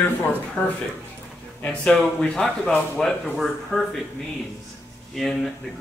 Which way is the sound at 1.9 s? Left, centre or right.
Centre.